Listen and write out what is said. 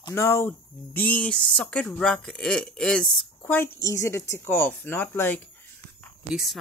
Now the socket rack is quite easy to take off, not like the